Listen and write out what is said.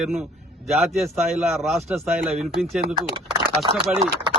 పేరును జాతీయ స్థాయిలో, రాష్ట్ర స్థాయిలో వినిపించేందుకు కష్టపడి.